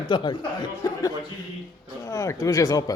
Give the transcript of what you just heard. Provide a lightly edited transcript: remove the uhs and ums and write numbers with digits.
Tak. Troszkę wygładzili, troszkę. Tak, to już jest Opel.